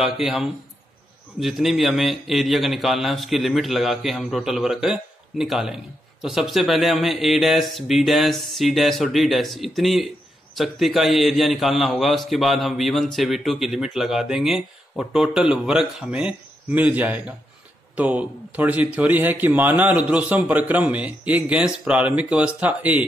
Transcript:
के हम जितनी भी हमें एरिया का निकालना है उसकी लिमिट लगा के हम टोटल वर्क निकालेंगे। तो सबसे पहले हमें A dash, B dash, C dash और डी डैश इतनी चकती का ये एरिया निकालना होगा। उसके बाद हम V1 से V2 की लिमिट लगा देंगे और टोटल वर्क हमें मिल जाएगा। तो थोड़ी सी थ्योरी है कि माना रुद्रोष्म प्रक्रम में एक गैस प्रारंभिक अवस्था A।